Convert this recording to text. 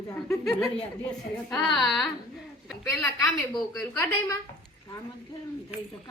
નળિયા દેશી હતા. હા, પેલા કામે બહુ કર્યું કાઢાઈમાં. કામ જ કર્યું ને થઈ તો.